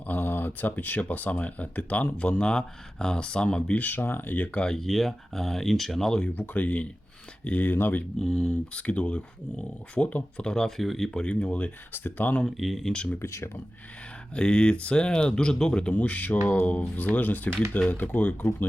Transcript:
Ця підщепа саме Титан, вона сама більша, яка є інші аналоги в Україні. І навіть скидували фотографію і порівнювали з титаном і іншими підщепами. І це дуже добре, тому що в залежності від такої крупної.